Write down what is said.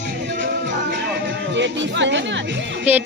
પેટી.